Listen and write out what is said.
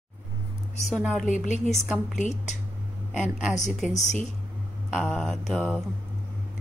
So now labeling is complete, and as you can see, the